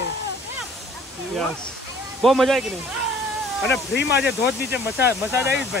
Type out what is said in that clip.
Yes, બહુ મજા આવી કે નહીં? અને ફ્રીમાં જે ધોધ નીચે મસાજ આવી જ ભાઈ.